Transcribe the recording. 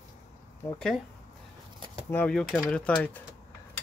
Okay, now you can retight.